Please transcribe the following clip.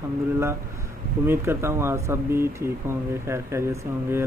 अल्हम्दुलिल्लाह। उम्मीद करता हूँ आप सब भी ठीक होंगे, खैर खैरियत से होंगे।